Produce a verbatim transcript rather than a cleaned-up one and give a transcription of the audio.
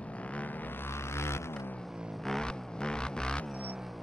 (no speech)